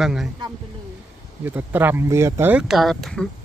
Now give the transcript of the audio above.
ហ្នឹងហើយ ដាំទៅលើ យកទៅត្រាំវាទៅកើត។